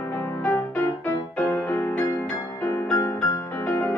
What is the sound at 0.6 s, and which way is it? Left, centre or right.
Music, left.